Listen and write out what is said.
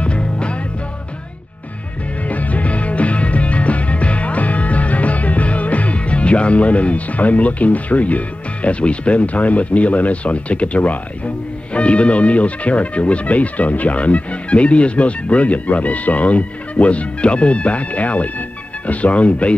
John Lennon's I'm Looking Through You, as we spend time with Neil Innes on Ticket to Ride. Even though Neil's character was based on John, maybe his most brilliant Ruddles song was Double Back Alley, a song based